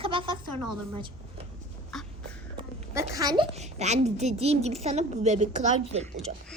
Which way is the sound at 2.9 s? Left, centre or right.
Centre.